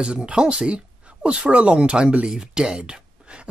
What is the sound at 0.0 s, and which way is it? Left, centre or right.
Speech, right.